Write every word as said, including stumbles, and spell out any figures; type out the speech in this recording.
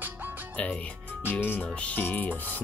Hey, you know she a